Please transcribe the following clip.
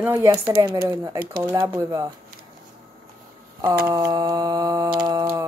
Yesterday I made a collab with a.